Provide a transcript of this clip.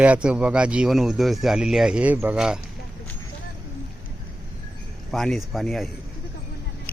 याचं बघा जीवन उद्ध्वस्त झालेले आहे. बघा, पाणीच पाणी आहे.